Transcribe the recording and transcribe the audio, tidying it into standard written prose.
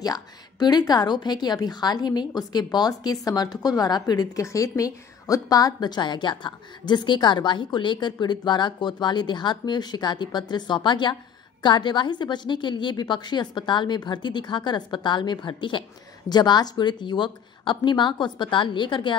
दिया। पीड़ित का आरोप है कि अभी हाल ही में उसके बॉस के समर्थकों द्वारा पीड़ित के खेत में उत्पात बचाया गया था, जिसके कार्यवाही को लेकर पीड़ित द्वारा कोतवाली देहात में शिकायती पत्र सौंपा गया। कार्यवाही से बचने के लिए विपक्षी अस्पताल में भर्ती दिखाकर अस्पताल में भर्ती है। जब आज पीड़ित युवक अपनी मां को अस्पताल लेकर गया।